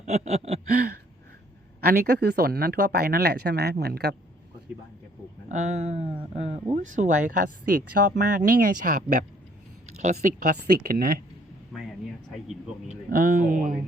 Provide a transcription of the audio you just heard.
อันนี้ก็คือสนนั้นทั่วไปนั่นแหละใช่ไหมเหมือนกับ ก็ที่บ้านแกปลูกนั่น เออเอออุ้ยสวยคลาสสิกชอบมาก นี่ไงฉาบแบบคลาสสิกคลาสสิกเห็นไหม ไม่อันเนี้ยใช้หินพวกนี้เลย เออ ก่อเลย.